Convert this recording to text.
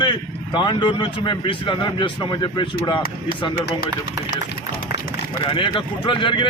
తాండూరు నుంచి మేము బీసీలు అందరం చేస్తున్నామని చెప్పేసి కూడా ఈ సందర్భంగా తెలియజేసుకుంటున్నాం. మరి అనేక కుట్రలు జరిగినాయి.